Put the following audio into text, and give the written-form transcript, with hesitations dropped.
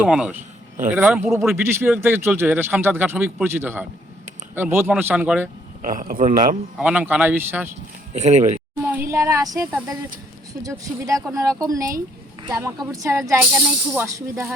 মানুষ। এটা ধরেন পুরোপুরি ব্রিটিশ পিরিয়ড থেকে চলছে। এটা শ্যামচাঁদ ঘাট সবই পরিচিত ঘাট, এখন বহুত মানুষ স্নান করে। আপনার নাম? আমার নাম কানাই বিশ্বাস। এখানেই বাড়ি? মহিলারা আসে, তাদের সুযোগ সুবিধা কোনো রকম নেই, জামা কাপড় ছাড়ার জায়গা নেই, খুব অসুবিধা হয়।